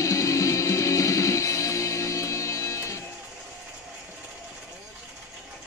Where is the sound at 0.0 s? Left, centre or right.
Left.